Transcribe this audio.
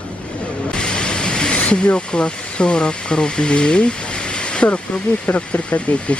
Свекла 40 рублей. 40 рублей 43 копейки.